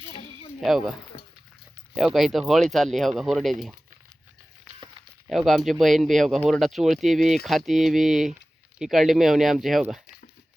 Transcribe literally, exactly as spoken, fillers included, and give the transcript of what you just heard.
हो का, हो का, इथं होळी चालली हो का हुरड्याची. हो का, आमची बहीण बी हो का हुरडा चोळती बी, खाती बी. इकडली मेहुणी आमची हो का.